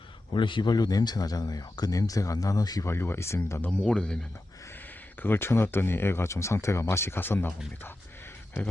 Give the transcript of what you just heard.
원래 휘발유 냄새 나잖아요. 그 냄새가 안 나는 휘발유가 있습니다. 너무 오래되면. 그걸 쳐놨더니 애가 좀 상태가 맛이 갔었나 봅니다.